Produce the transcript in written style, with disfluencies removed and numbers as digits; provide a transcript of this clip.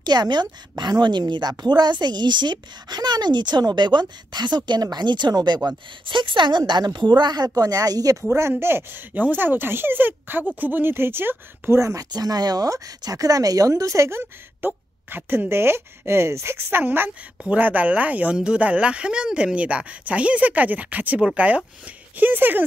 개 하면 10,000원입니다. 보라색 20, 하나는 2,500원, 5개는 12,500원. 색상은 나는 보라 할 거냐. 이게 보라인데 영상으로 다 흰색하고 구분이 되지요? 보라 맞잖아요. 자, 그 다음에 연두색은 똑같은데 색상만 보라 달라 연두 달라 하면 됩니다. 자, 흰색까지 다 같이 볼까요? 흰색은